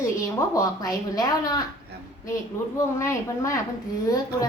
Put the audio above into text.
อเองบ่บอกไผพุ่นแล้วเนาะ ครับ เลขหลุดวงในเพิ่นมาเพิ่นถือผู้ละ